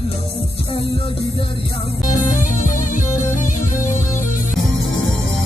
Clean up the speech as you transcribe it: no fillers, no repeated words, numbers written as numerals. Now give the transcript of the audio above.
Cello gider yan.